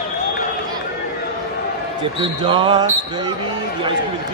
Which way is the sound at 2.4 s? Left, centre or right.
Right.